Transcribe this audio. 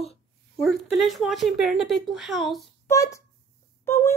We're finished watching Bear in the Big Blue House, but we